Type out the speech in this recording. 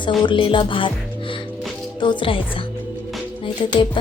उरलेला भात तोच राहायचा, नाही तर ते पण.